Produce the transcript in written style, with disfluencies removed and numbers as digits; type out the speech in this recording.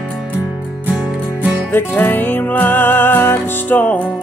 They came like a storm.